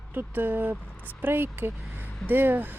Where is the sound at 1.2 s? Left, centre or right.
Right.